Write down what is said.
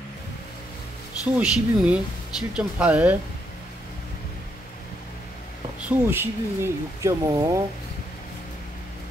수 12미 7.8, 수 12미 6.5.